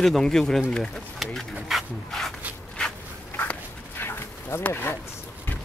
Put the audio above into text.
넘기고 그랬는데. That's crazy. Now they have nets.